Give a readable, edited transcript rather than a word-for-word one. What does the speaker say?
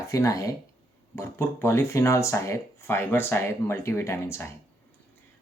Caffeine आहे, भरपूर पॉलिफिनॉल्स आहेत, फायबर्स आहेत, मल्टीव्हिटॅमिन्स आहेत.